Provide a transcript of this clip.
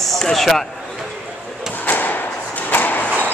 Nice shot.